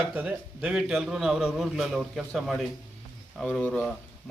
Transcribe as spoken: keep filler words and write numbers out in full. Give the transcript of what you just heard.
ಆಗ್ತದೆ. ದಯವಿಟ್ಟು ಎಲ್ಲರೂ ಅವರವ್ರ ಊರುಗಳಲ್ಲಿ ಅವ್ರ ಕೆಲಸ ಮಾಡಿ ಅವರವರ.